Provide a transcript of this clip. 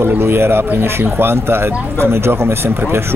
Lui era primi 50 e come gioco mi è sempre piaciuto.